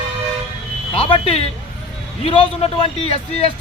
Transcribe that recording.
కాబట్టి ఈరోజు ఉన్నటువంటి ఎస్సీ ఎస్టీ.